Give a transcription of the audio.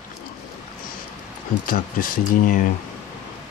Вот так присоединяю.